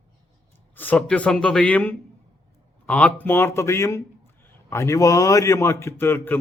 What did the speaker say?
സത്യസന്ധതയും ആത്മാർത്ഥതയും അനിവാര്യമാക്കി തീർക്കുന്ന.